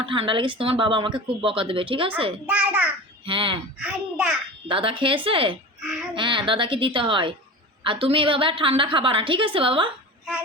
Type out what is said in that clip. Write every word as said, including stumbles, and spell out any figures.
ঠান্ডা লেগেছে, তোমার বাবা আমাকে খুব বকা দেবে, ঠিক আছে? দাদা। হ্যাঁ। ঠান্ডা। দাদা খেয়েছে? হ্যাঁ, দাদাকে দিতে হয়। আর তুমি এভাবে আর ঠান্ডা খাবা না, ঠিক আছে বাবা?